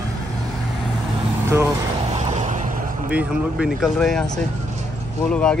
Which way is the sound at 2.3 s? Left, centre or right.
Right.